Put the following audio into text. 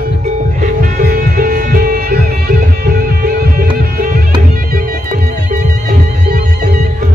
(no speech)